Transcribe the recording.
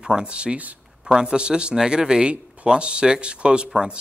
Parenthesis, parenthesis, negative 8 plus 6, close parenthesis.